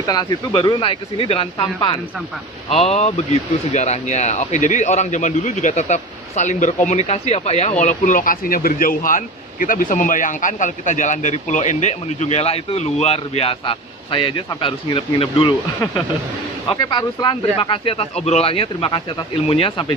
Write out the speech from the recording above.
Tengah situ baru naik ke sini dengan sampan. Dengan sampan. Oh, begitu sejarahnya. Oke, jadi orang zaman dulu juga tetap saling berkomunikasi ya Pak ya, walaupun lokasinya berjauhan, kita bisa membayangkan kalau kita jalan dari Pulau Ende menuju Nggela itu luar biasa. Saya aja sampai harus nginep-nginep dulu. Oke Pak Ruslan, terima kasih atas obrolannya, terima kasih atas ilmunya. Sampai